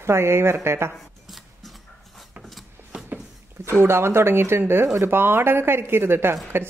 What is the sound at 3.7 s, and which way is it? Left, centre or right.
Speech, right.